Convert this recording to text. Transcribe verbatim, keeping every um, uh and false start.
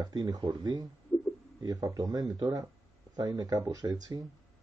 Αυτή είναι η χορδή. Η εφαπτωμένη τώρα θα είναι κάπως έτσι.